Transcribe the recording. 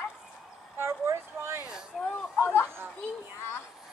Where's Ryan? So, yeah.